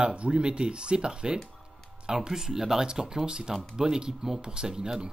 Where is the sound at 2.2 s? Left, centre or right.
Centre.